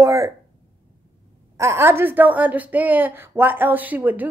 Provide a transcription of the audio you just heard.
I just don't understand why else she would do.